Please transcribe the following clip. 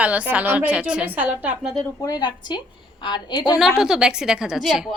আমরা এই জন্য সালোয়ারটা আপনাদের উপরে রাখছি। আর এটা ওড়নাটা তো ব্যাক্সি দেখা যাচ্ছে। জি আপু।